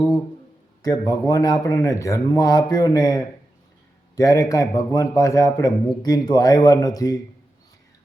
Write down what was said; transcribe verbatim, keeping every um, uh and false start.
કે ભગવાને આપણને જન્મ આપ્યો ને ત્યારે કાંઈ ભગવાન પાસે આપણે મૂકીને તો આવ્યા નથી.